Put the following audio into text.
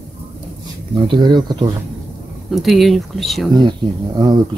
Но эта горелка тоже. Но ты ее не включил? Нет, нет, нет, она выключена.